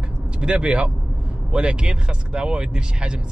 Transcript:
تبدا بها، ولكن خاصك ضروري دير شي حاجة.